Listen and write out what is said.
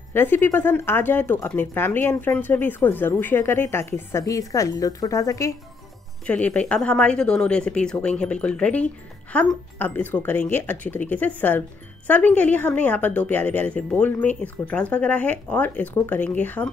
Recipe पसंद आ जाए तो अपने family and friends में भी इसको ज़रूर शेयर करें ताकि सभी इसका लुत्फ उठा सके। चलिए भाई, अब हमारी तो दोनों रेसिपीज़ हो गई हैं बिल्कुल रेडी। हम अब इसको करेंगे अच्छी तरीके से सर्व। सर्विंग के लिए हमने यहाँ पर दो प्यारे प्यारे से बोल में इसको ट्रांसफ़र करा है और इसको करेंगे हम।